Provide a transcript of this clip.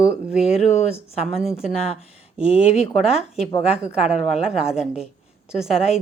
వేరు సంబంధించిన ఏవి కూడా ఈ పొగాకు కాడల వల్ల రాదండి. చూసారా?